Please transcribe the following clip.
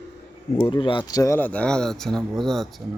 গরু রাত্রেবেলা দেখা যাচ্ছে না, বোঝা যাচ্ছে না।